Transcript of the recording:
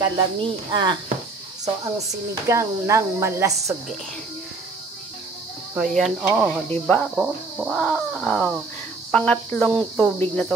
Kalamia. So, ang sinigang ng Malasugi. O, yan, oh, di ba? Oh, wow. Pangatlong tubig na to.